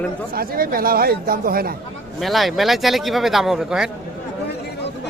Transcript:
চাচি ভাই, মেলা ভাই, দাম তো হয় না। মেলায় মেলায় চাইলে কিভাবে দাম হবে কহেন?